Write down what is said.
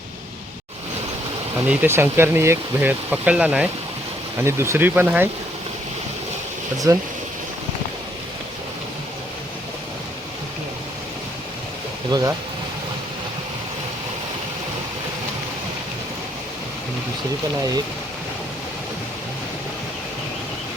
आणि इथे शंकरनी एक भेळ पकडला नाही आणि दुसरी पण आहे अजून. हे बघा, आणि दुसरी पण आहे एक.